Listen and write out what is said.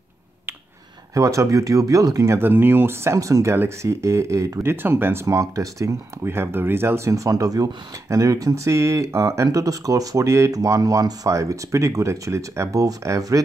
Hey, what's up YouTube? You're looking at the new Samsung Galaxy A8. We did some benchmark testing. We have the results in front of you, and you can see Antutu score 48115. It's pretty good actually. It's above average.